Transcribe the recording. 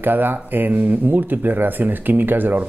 En múltiples reacciones químicas de la